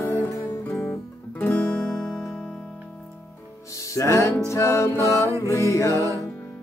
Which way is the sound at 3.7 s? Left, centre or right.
Left.